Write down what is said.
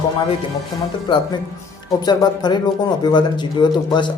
આપવામાં આવી હતી. મુખ્યમંત્રી પ્રાથમિક ઉપચાર બાદ ફરી લોકોનું અભિવાદન ઝીલ્યું હતું. બસ.